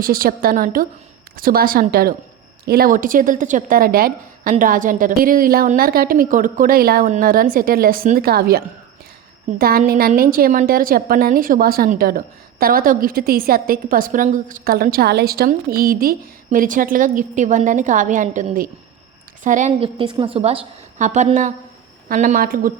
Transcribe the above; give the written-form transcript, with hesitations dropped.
Wishes చెప్తాను అంటూ సుభాష్ అంటాడు. ఇలా ఒట్టి చేతులతో చెప్తారా డాడ్ అని రాజు అంటారు. మీరు ఇలా ఉన్నారు కాబట్టి మీ కొడుకు కూడా ఇలా ఉన్నారు అని సెటిల్ వేస్తుంది కావ్య. దాన్ని నన్నేం చేయమంటారో చెప్పనని సుభాష్ అంటాడు. తర్వాత ఒక గిఫ్ట్ తీసి అత్తయ్యకి పసుపు రంగు కలర్ చాలా ఇష్టం, ఇది మీరు ఇచ్చినట్లుగా గిఫ్ట్ ఇవ్వండి అని కావ్య అంటుంది. సరే అని గిఫ్ట్ తీసుకున్న సుభాష్ అపర్ణ అన్న మాటలు గుర్తు.